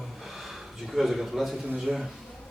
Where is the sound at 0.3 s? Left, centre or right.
Centre.